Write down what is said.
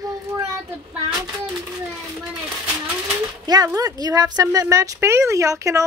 When we're at the mountains and when it's snowing. Yeah, look, you have some that match Bailey. Y'all can all